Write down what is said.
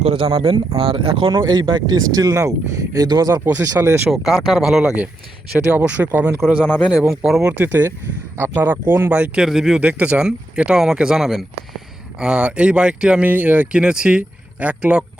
করে জানাবেন। আর এখনও এই বাইকটি স্টিল now এই 2025 সালে এসেও কার কার ভালো লাগে সেটি অবশ্যই কমেন্ট করে জানাবেন এবং পরবর্তীতে আপনারা কোন বাইকের রিভিউ দেখতে চান এটাও আমাকে জানাবেন। আর এই বাইকটি আমি কিনেছি 1 লক্ষ।